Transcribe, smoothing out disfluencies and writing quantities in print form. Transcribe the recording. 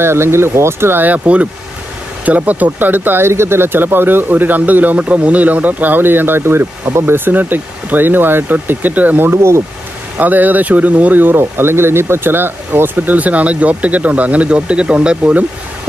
അല്ലെങ്കിൽ ഹോസ്റ്റലായാൽ പോലും ചിലപ്പോൾ തൊട്ടടുത്തായിരിക്കത്തില്ല. ചിലപ്പോൾ അവർ ഒരു 2 കിലോമീറ്ററോ 3 കിലോമീറ്ററോ ട്രാവൽ ചെയ്യേണ്ടതായിട്ട് വരും. അപ്പോൾ ബസ്സിന് ട്രെയിനുമായിട്ട് ടിക്കറ്റ് എമൗണ്ട് പോകും. അത് ഏകദേശം ഒരു 100 യൂറോ, അല്ലെങ്കിൽ ഇനിയിപ്പോൾ ചില ഹോസ്പിറ്റൽസിനാണ് ജോബ് ടിക്കറ്റ് ഉണ്ട്. അങ്ങനെ ജോബ് ടിക്കറ്റ് ഉണ്ടെങ്കിൽ പോലും.